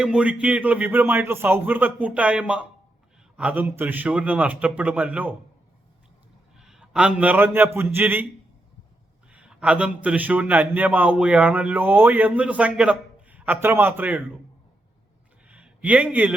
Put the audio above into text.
ഒരുക്കിയിട്ടുള്ള വിപുലമായിട്ടുള്ള സൗഹൃദ കൂട്ടായ്മ, അതും തൃശ്ശൂരിന് നഷ്ടപ്പെടുമല്ലോ. ആ നിറഞ്ഞ പുഞ്ചിരി അതും തൃശ്ശൂരിന് അന്യമാവുകയാണല്ലോ എന്നൊരു സങ്കടം അത്ര മാത്രമേ ഉള്ളൂ. എങ്കിലും.